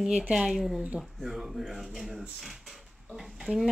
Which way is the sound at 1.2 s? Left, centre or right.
Centre.